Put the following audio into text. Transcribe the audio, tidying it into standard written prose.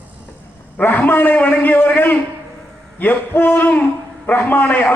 ரஹ்மானை வணங்கியவர்கள் எப்போதும் ரஹ்மானை.